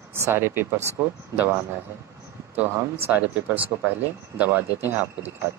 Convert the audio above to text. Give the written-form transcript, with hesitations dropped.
सारे पेपर्स को दबाना है। तो हम सारे पेपर्स को पहले दबा देते हैं, आपको दिखाते हैं।